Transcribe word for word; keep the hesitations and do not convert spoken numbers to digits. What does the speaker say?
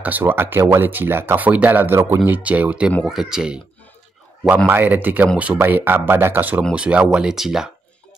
K'a sɔrɔ a kɛwale t'i la. K'a fɔ i da la dɔrɔn ko n ye cɛ ye, o tɛ mɔgɔ kɛ cɛ ye. Wa maa yɛrɛ tɛ kɛ musoba ye abada k'a sɔrɔ musoya wale t'i la.